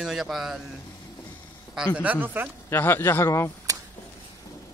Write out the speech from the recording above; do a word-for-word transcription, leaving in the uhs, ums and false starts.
Ya para, el- para cenar, ¿no, Fran? Ya, ya has acabado.